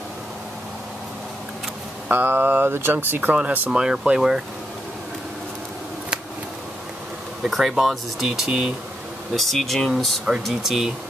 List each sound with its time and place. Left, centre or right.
2.0 s speech: right
3.7 s speech: centre
7.4 s speech: centre
9.3 s speech: centre